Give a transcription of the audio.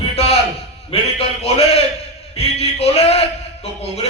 Hospital, medical college, PG college તો કોંગ્રેસ.